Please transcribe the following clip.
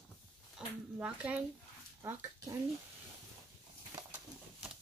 Rock candy. Rock candy.